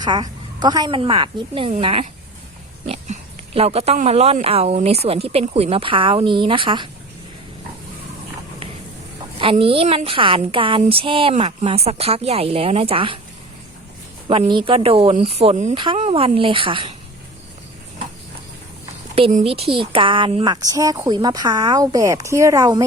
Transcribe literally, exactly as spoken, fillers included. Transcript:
คะ ก็ให้มันหมาดนิดนึงนะ เนี่ย เราก็ต้องมาล่อนเอาในส่วนที่เป็นขุยมะพร้าวนี้นะคะ อันนี้มันผ่านการแช่หมักมาสักพักใหญ่แล้วนะจ๊ะ วันนี้ก็โดนฝนทั้งวันเลยค่ะ เป็นวิธีการหมักแช่ขุยมะพร้าวแบบที่เราไม่